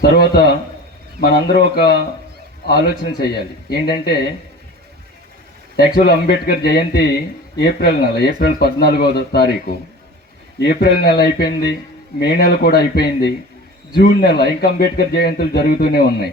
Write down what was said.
తర్వాత మనందరూ ఒక ఆలోచన చేయాలి. ఏంటంటే యాక్చువల్ అంబేద్కర్ జయంతి ఏప్రిల్ నెల, ఏప్రిల్ 14వ తారీఖు. ఏప్రిల్ నెల అయిపోయింది, మే నెల కూడా అయిపోయింది, జూన్ నెల ఇంకా అంబేద్కర్ జయంతులు జరుగుతూనే ఉన్నాయి.